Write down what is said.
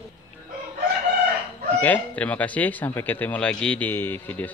Oke, terima kasih. Sampai ketemu lagi di video.